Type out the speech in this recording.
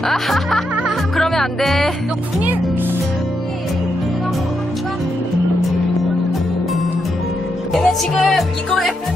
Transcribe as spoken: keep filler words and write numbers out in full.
그러면 안 돼. 너 군인? 얘네 지금 이거에.